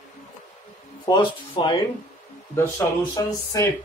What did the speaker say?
First find the solution set.